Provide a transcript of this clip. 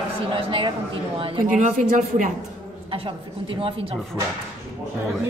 Si no és negre, continua. Llavors, Continua fins al forat. Això, continua fins al forat. Molt bé.